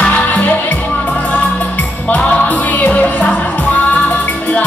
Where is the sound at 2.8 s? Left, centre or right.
Left.